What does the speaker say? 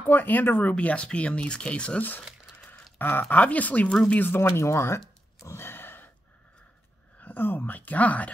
Aqua and a Ruby SP in these cases. Obviously, Ruby's the one you want. Oh my god.